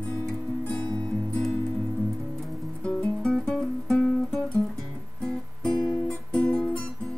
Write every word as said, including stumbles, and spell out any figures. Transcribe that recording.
(no speech)